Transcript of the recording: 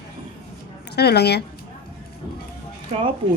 Ano lang yan? Kahapon.